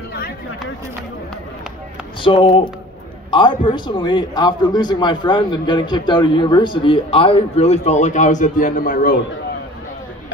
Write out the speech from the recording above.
So I personally, after losing my friend and getting kicked out of university, I really felt like I was at the end of my road.